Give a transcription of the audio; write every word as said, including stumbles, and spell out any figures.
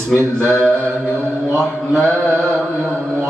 بسم الله الرحمن.